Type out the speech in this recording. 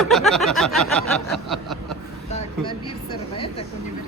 Так, набір серветок.